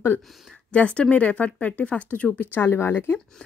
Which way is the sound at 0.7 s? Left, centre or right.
Left.